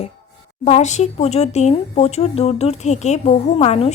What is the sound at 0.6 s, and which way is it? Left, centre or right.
Speech, left.